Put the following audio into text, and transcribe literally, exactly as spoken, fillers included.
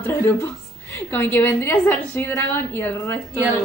Otros grupos. Como que vendría a ser G-Dragon y el resto Y el de